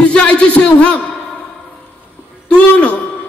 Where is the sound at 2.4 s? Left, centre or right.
Left.